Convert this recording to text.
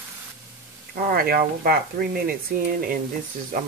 All right, y'all, we're about 3 minutes in, and I'm